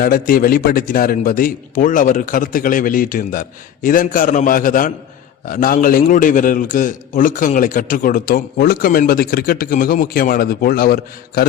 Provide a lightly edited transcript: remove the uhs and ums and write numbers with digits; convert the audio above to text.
நடத்தையை வெளிப்படுத்தினார் என்பதை போல் அவர் கருத்துக்களை வெளியிட்டிருந்தார். இதன் காரணமாக தான் நாங்கள் எங்களுடைய வீரர்களுக்கு ஒழுக்கங்களை கற்றுக் கொடுத்தோம். ஒழுக்கம் என்பது கிரிக்கெட்டுக்கு மிக முக்கியமானது போல் அவர் கருத்து.